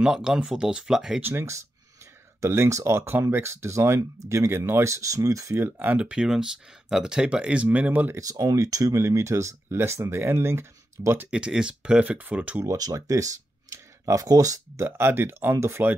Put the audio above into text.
Not gone for those flat H links. The links are convex design, giving a nice smooth feel and appearance. Now the taper is minimal, it's only 2 millimeters less than the Endlink, but it is perfect for a tool watch like this. Now of course, the added on-the-fly